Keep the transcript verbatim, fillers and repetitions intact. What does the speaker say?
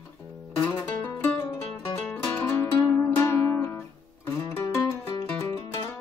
(no speech)